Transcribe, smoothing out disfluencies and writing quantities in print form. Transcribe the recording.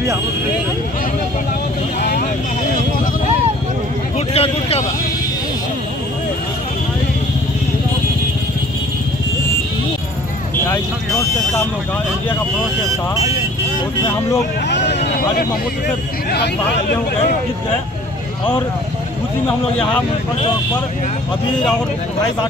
गुटका गुटका floor test था हम लोग का, एनडीए का फ्लोर टेस्ट था, उसमें हम लोग भारी बहुमत से बाहर हो गए, जीत गए। और उसी में हम लोग यहाँ म्यूनसिपल चौक पर अभी और मिठाई।